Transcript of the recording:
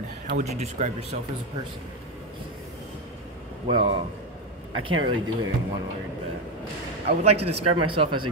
How would you describe yourself as a person? Well, I can't really do it in one word, but I would like to describe myself as a